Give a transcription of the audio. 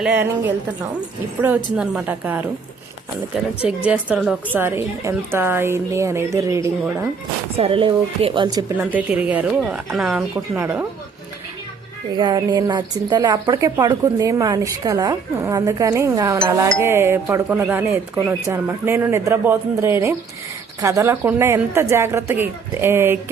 అని ఇంక వెళ్తున్నాం. ఇప్పుడే వచ్చిందనమాట కారు, అందుకని చెక్ చేస్తున్నాడు ఒకసారి ఎంత అయింది అనేది రీడింగ్ కూడా. సరేలే ఓకే వాళ్ళు చెప్పినంతే తిరిగారు అని అనుకుంటున్నాడు. ఇక నేను నా చింతలే అప్పటికే పడుకుంది మా నిష్కల, అందుకని ఇంకా ఆమెను అలాగే పడుకున్నదాన్ని ఎత్తుకొని వచ్చాను అనమాట. నేను నిద్రపోతుంది అని కదలకుండా ఎంత జాగ్రత్తగా.